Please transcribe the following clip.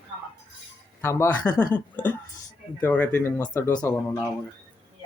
थांबा. ते बघा, तिने मस्त डोसा बनवला हा बघा.